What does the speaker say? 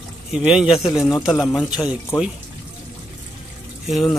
Y vean, ya se le nota la mancha de koi. Es una